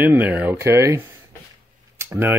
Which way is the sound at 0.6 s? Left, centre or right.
Right.